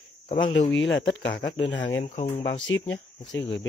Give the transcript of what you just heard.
Các bác lưu ý là tất cả các đơn hàng em không bao ship nhé, em sẽ gửi.